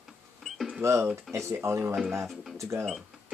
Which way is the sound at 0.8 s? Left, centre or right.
Right.